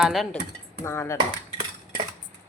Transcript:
കലുണ്ട് നാലെണ്ണം.